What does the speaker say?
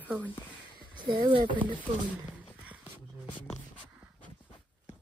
Phone. Stay away from the phone.